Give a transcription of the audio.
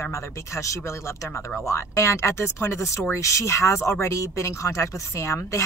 Their mother because she really loved their mother a lot. And at this point of the story, she has already been in contact with Sam. They